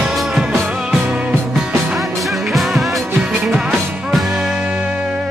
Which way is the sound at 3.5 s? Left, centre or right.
Centre.